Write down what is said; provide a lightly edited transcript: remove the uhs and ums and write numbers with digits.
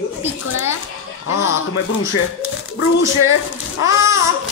Piccola, eh? Ah, come bruce! Bruce! Ah!